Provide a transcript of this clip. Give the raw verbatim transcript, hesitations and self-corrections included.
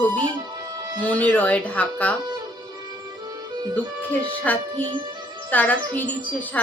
ছবি মনে রয় ঢাকা। দুঃখের সাথী তারা ফিরিছে।